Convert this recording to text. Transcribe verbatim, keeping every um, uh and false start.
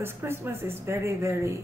Because Christmas is very, very.